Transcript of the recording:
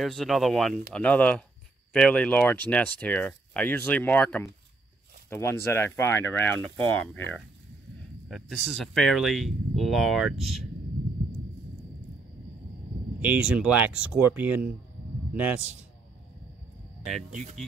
Here's another one, another fairly large nest here. I usually mark them, the ones that I find around the farm here. But this is a fairly large Asian black scorpion nest. And you